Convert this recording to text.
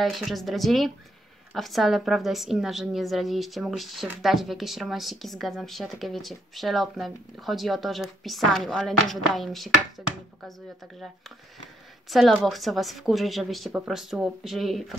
Się, że zdradzili, a wcale prawda jest inna, że nie zdradziliście. Mogliście się wdać w jakieś romansiki, zgadzam się, takie wiecie, przelotne. Chodzi o to, że w pisaniu, ale nie wydaje mi się, karty tego nie pokazują, także celowo chcę was wkurzyć, żebyście po prostu, jeżeli